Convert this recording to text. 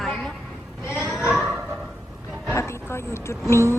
เนาะ ป้าติ๊บก็อยู่จุดนี้